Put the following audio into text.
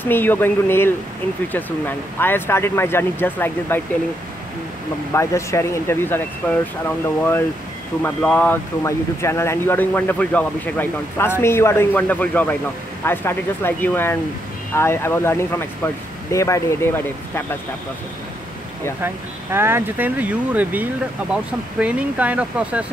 Me, you are going to nail in future soon, man. I have started my journey just like this by just sharing interviews of experts around the world through my blog, through my YouTube channel, and you are doing wonderful job, Abhishek, right now. Trust me, you are doing wonderful job right now. I started just like you, and I was learning from experts day by day, day by day, step by step process, man. Yeah. Thank. And Jitendra, you revealed about some training kind of process.